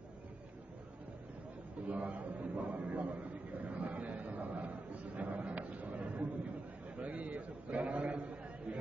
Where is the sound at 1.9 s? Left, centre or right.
Right.